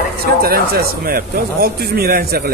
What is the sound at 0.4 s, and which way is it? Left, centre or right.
Speech, right.